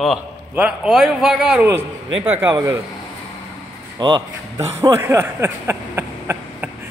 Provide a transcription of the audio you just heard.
Ó, agora olha o vagaroso. Vem pra cá, vagaroso. Ó, dá uma olhada.